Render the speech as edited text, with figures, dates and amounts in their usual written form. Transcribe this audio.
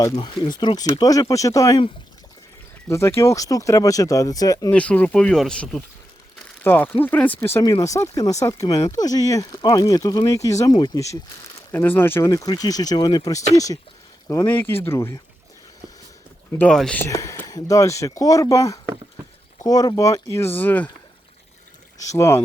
Ладно, інструкцію теж почитаємо. До таких штук треба читати. Це не шуруповерт, що тут. Так, ну, в принципі, самі насадки. Насадки в мене теж є. А, ні, тут вони якісь замутніші. Я не знаю, чи вони крутіші, чи вони простіші, але вони якісь другі. Далі. Далі корба. Корба із шлангом.